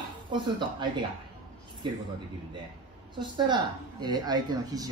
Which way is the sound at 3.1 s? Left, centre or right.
Centre.